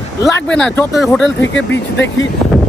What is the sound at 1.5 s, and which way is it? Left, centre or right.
Speech, left.